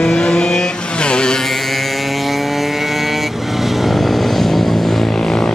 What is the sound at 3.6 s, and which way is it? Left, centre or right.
Vehicle, centre.